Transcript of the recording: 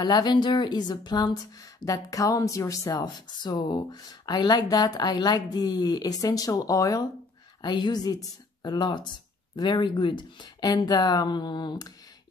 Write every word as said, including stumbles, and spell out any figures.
Lavender is a plant that calms yourself. So I like that. I like the essential oil. I use it a lot. Very good. And um,